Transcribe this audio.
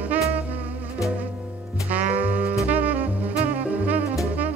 (no speech)